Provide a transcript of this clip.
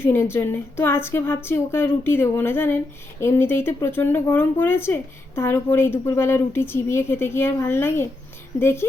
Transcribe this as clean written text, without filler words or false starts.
টিফিনের জন্যে। তো আজকে ভাবছি ওকে আর রুটি দেবো না, জানেন, এমনিতেই তো প্রচণ্ড গরম পড়েছে, তার উপর এই দুপুরবেলা রুটি চিবিয়ে খেতে কি আর ভাল লাগে। দেখি।